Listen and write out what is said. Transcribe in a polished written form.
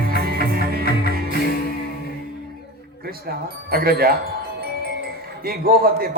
ಕೃಷ್ಣ, ಅಗ್ರಜ, ಈ ಗೋಹತ್ಯೆ.